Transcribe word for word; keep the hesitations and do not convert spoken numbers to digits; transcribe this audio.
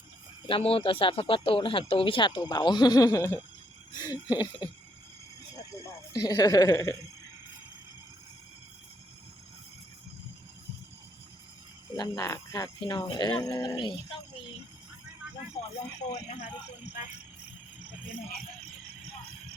นะโมตัสสะภะคะวะโตอะระหะโตวิชาโตเบา ลำบากค่ะพี่น้องเอ้ย ต้องมี ลงขอนลงโคนนะคะทุกคนไป จะไปไหน